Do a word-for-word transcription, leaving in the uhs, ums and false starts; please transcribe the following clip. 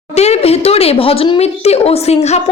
ফোর্টের ভেতরে ভজনমিত্তি ও সিংহা।